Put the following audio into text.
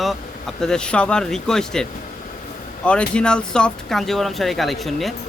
আপনাদের সবার requested original soft Kanjivaram sari collection নিয়ে।